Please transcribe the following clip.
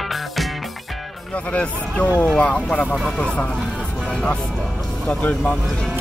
岩佐です。今日は小原正俊さんですございます。スタートレイルマウント富士。